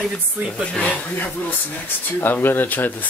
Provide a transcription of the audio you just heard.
Even sleep under it. We have little snacks too. I'm gonna try the